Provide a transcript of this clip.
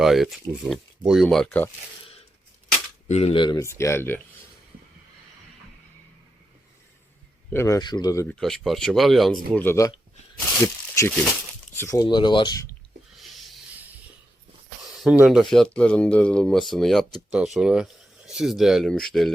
Gayet uzun. Boyu marka ürünlerimiz geldi. Hemen şurada da birkaç parça var. Yalnız burada da dip çekim sifonları var. Bunların da fiyatlandırılmasını yaptıktan sonra siz değerli müşteriler.